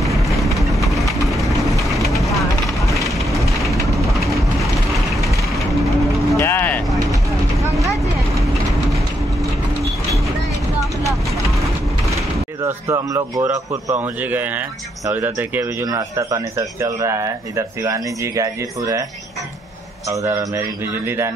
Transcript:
क्या है? दोस्तों हम लोग गोरखपुर पहुंच गए हैं और इधर देखिए बिजली नाश्ता पानी सब चल रहा है। इधर शिवानी जी गाजीपुर है और उधर मेरी बिजली रानी।